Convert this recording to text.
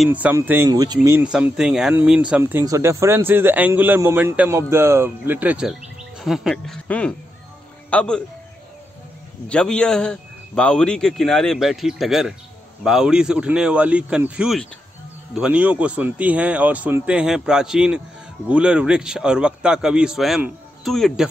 Something which means something and means something. So deference is the angular momentum of the literature. अब जब यह बावरी के किनारे बैठी टगर बावड़ी से उठने वाली कंफ्यूज्ड ध्वनियों को सुनती हैं और सुनते हैं प्राचीन गूलर वृक्ष और वक्ता कवि स्वयं, तो ये।